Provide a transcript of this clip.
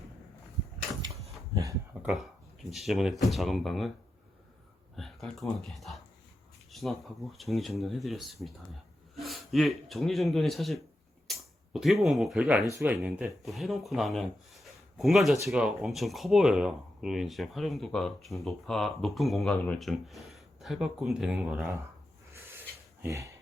네, 아까 좀 지저분했던 작은 방을 깔끔하게 다 수납하고 정리정돈 해드렸습니다. 예. 이게 정리정돈이 사실 어떻게 보면 뭐 별게 아닐 수가 있는데 또 해놓고 나면 공간 자체가 엄청 커 보여요. 그리고 이제 활용도가 좀 높은 공간으로 좀 탈바꿈 되는 거라. 예.